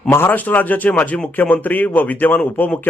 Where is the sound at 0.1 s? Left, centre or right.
Left.